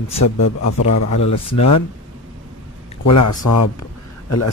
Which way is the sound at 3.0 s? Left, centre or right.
Left.